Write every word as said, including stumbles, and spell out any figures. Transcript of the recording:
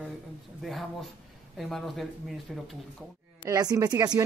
Dejamos en manos del Ministerio Público. Las investigaciones.